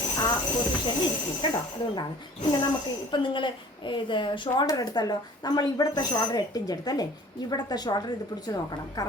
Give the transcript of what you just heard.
ആ പൊസിഷനിൽ ഇരിക്കും കേട്ടോ. അതുകൊണ്ടാണ്. പിന്നെ നമുക്ക് ഇപ്പം നിങ്ങൾ ഇത് ഷോൾഡർ എടുത്തല്ലോ, നമ്മൾ ഇവിടുത്തെ ഷോൾഡർ 8 ഇഞ്ച് എടുത്തല്ലേ, ഇവിടുത്തെ ഷോൾഡർ ഇത് പിടിച്ച് നോക്കണം.